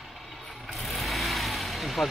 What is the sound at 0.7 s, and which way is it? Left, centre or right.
Vehicle, centre.